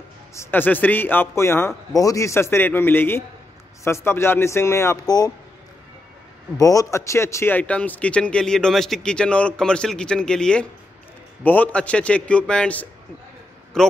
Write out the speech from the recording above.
Accessory आपको यहाँ बहुत ही सस्ते रेट में मिलेगी। सस्ता बाजार निसिंग में आपको बहुत अच्छे अच्छे आइटम्स किचन के लिए, डोमेस्टिक किचन और कमर्शियल किचन के लिए बहुत अच्छे अच्छे इक्विपमेंट्स।